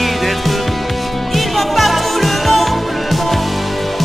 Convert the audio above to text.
D'être riche. Il voit pas tout le monde.